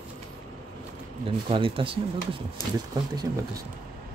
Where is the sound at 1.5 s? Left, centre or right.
Centre.